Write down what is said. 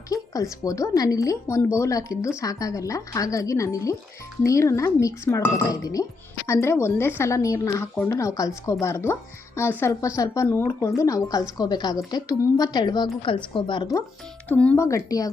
ಕಲಿಸ್ಬೋದು. ನಾನಿಲ್ಲಿ ಒಂದು ಬೌಲ್ ಹಾಕಿದ್ದು ಸಾಕಾಗಲ್ಲ, ಹಾಗಾಗಿ ನಾನಿಲ್ಲಿ ನೀರನ್ನು ಮಿಕ್ಸ್ ಮಾಡ್ಕೋತಾ ಇದ್ದೀನಿ. ಅಂದರೆ ಒಂದೇ ಸಲ ನೀರನ್ನ ಹಾಕ್ಕೊಂಡು ನಾವು ಕಲಿಸ್ಕೋಬಾರ್ದು, ಸ್ವಲ್ಪ ಸ್ವಲ್ಪ ನೋಡಿಕೊಂಡು ನಾವು ಕಲಿಸ್ಕೋಬೇಕಾಗುತ್ತೆ. ತುಂಬ ತೆಳುವಾಗೂ ಕಲಿಸ್ಕೋಬಾರ್ದು, ತುಂಬ ಗಟ್ಟಿಯಾಗೂ.